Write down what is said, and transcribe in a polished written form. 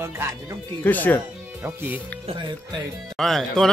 Good shit. Tuaj.